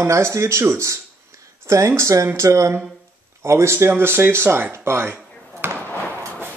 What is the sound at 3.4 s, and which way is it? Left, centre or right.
Speech, right.